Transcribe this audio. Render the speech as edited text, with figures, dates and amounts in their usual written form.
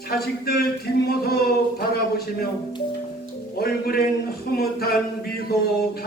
자식들 뒷모습 바라보시며 얼굴엔 흐뭇한 미소.